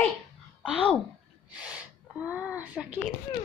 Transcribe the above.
Au. Ah, sakit.